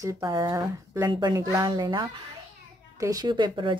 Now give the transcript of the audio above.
Blend பண்ணிக்கலாம். இல்லைன்னா tissue paper.